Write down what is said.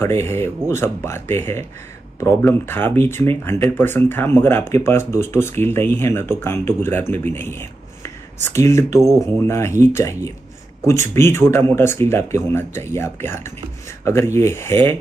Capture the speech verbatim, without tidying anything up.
खड़े हैं, वो सब बातें हैं। प्रॉब्लम था बीच में, हंड्रेड परसेंट था, मगर आपके पास दोस्तों स्किल नहीं है ना तो काम तो गुजरात में भी नहीं है। स्किल्ड तो होना ही चाहिए, कुछ भी छोटा मोटा स्किल आपके होना चाहिए आपके हाथ में। अगर ये है।